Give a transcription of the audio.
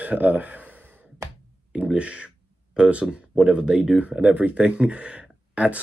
English person, whatever they do and everything. At